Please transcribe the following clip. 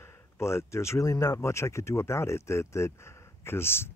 But there's really not much I could do about it. Because